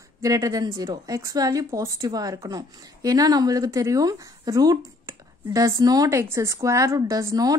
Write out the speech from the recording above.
Greater than 0. X value பாசிட்டிவாக இருக்கணும். ஏன்னா நம்மளுக்கு தெரியும், root does not exist, square root does not.